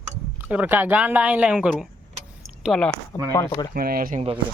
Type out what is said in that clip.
એટલે પણ ગાંડા અહીં લાય, હું કરું? તો હાલો, ફોન પકડ. મને એરસિંગ પકડ્યો.